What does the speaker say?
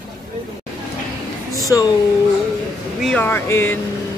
So we are in